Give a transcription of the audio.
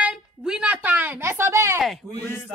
Winner time, ẹ sọ bẹ́ẹ̀. Quiz.